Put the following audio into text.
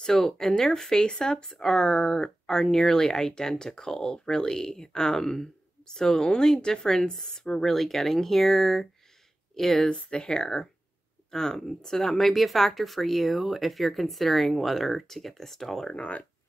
So, and their face-ups are nearly identical, really. So the only difference we're really getting here is the hair. So that might be a factor for you if you're considering whether to get this doll or not.